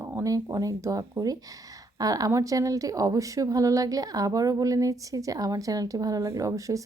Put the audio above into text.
অনেক অনেক দোয়া করি। আর আমার চ্যানেলটি অবশ্যই ভালো লাগলে আবারও বলে নিচ্ছি যে আমার চ্যানেলটি ভালো লাগলে অবশ্যই।